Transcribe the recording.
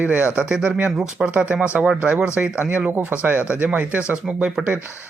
રહ્યા હતા. તે દરમિયાન વૃક્ષ પડતા તેમાં સવાર ડ્રાઈવર સહિત અન્ય લોકો ફસાયા હતા, જેમાં હિતેશ હસમુખભાઈ પટેલ.